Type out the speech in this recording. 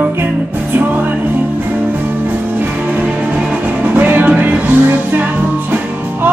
Broken toy. Well, they ripped out.